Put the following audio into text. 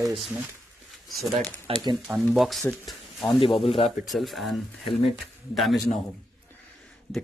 है इसमें, so that I can unbox it on the bubble wrap itself and helmet damage ना हो।